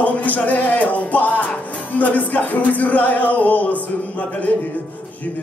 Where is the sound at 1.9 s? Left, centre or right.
Left.